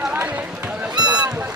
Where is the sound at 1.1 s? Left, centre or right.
Centre.